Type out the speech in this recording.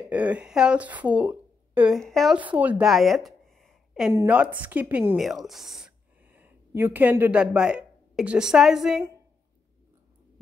A healthful diet and not skipping meals. You can do that by exercising.